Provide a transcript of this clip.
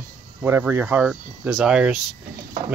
Whatever your heart desires.